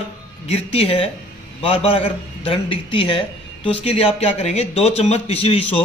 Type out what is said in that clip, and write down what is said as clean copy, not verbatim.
गिरती है, बार बार अगर धरण डिगती है तो उसके लिए आप क्या करेंगे, 2 चम्मच पिसी हुई सौंफ।